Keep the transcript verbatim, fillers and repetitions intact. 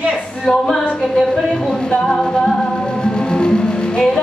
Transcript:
Lo más que te preguntaba era.